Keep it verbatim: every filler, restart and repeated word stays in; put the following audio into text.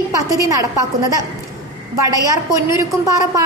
പദ്ധതി നടപ്പാക്കുന്നത്. വടയാർ പൊന്നുരുക്കുംപാറ.